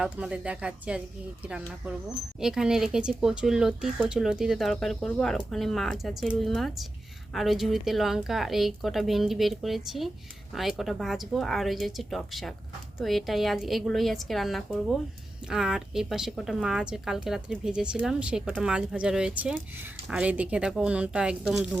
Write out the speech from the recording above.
তোমাদের দেখাচ্ছি আজকে কী কী রান্না করব। এখানে রেখেছি কচুর লতি, কচুর লতিতে তরকারি করব। আর ওখানে মাছ আছে, রুই মাছ, আর ওই ঝুড়িতে লঙ্কা, আর এই কটা ভেন্ডি বের করেছি, আর এই কটা ভাজবো, আর ওই যে হচ্ছে টক শাক। তো এটাই আজ, এগুলোই আজকে রান্না করব। আর এই পাশে কটা মাছ কালকে রাত্রে ভেজেছিলাম, সেই কটা মাছ ভাজা রয়েছে। আর এই দেখে দেখো উনুনটা একদম।